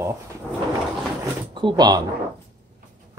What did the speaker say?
Off coupon.